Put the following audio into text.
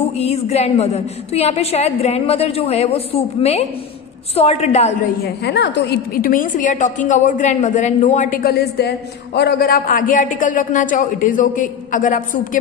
Is grandmother. तो यहाँ पे शायद ग्रैंड मदर जो है वो सूप में सॉल्ट डाल रही है, है ना? तो it means we are talking about grandmother and no article is there. और अगर आप आगे आर्टिकल रखना चाहो, it is okay. अगर आप सूप के